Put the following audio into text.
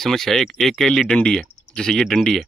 समस्या है, एक केली डंडी है, जैसे ये डंडी है।